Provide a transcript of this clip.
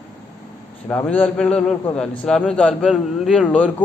ഇസ്ലാമിന് താല്പര്യമുള്ളവർക്കും ഇസ്ലാമിന് താല്പര്യമുള്ളവർക്കും.